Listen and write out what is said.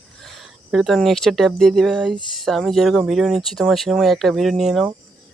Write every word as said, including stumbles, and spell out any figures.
Video তো নেক্সটে tap দিয়ে দিবে গাইস। আমি যেরকম ভিডিও নিচ্ছি, তোমরা সেরকম একটা ভিডিও নিয়ে নাও।